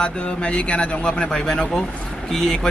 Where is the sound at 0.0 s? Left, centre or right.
Left.